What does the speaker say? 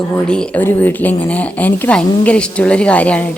കൂടി ഒരു വീട്ടിലിങ്ങനെ എനിക്ക് ഭയങ്കര ഇഷ്ടമുള്ളൊരു കാര്യമാണ്.